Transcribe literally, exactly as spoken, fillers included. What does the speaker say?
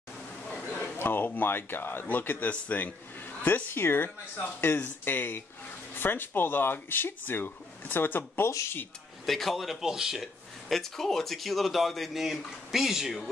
Oh my God, look at this thing. This here is a French Bulldog Shih Tzu. So it's a bullshit. They call it a bullshit. It's cool. It's a cute little dog they named Bijou.